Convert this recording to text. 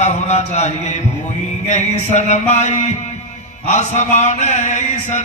होना चाहिए। भूमि यही सनमाई आसमान।